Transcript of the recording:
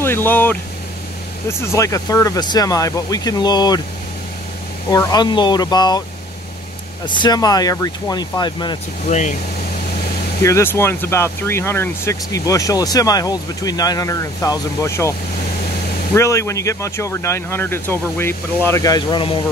Load, this is like a third of a semi, but we can load or unload about a semi every 25 minutes of grain. Here, this one's about 360 bushel. A semi holds between 900 and 1,000 bushel. Really, when you get much over 900, it's overweight, but a lot of guys run them over.